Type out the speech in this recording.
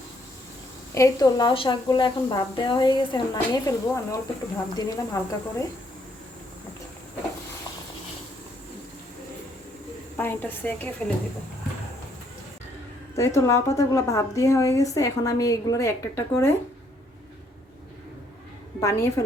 এই তো লাউ শাকগুলো এখন ভাপ দেওয়া হয়ে গেছে, এখন নামিয়ে ফেলবো। আমি অল্প একটু ভাপ দিয়ে নিলাম হালকা করে, পানিটা সেকে ফেলে দেব। তো এই তো লাউ পাতাগুলো ভাপ দিয়ে হয়ে গেছে। এখন আমি এগুলোর একটা একটা করে বানিয়ে ফেলবো।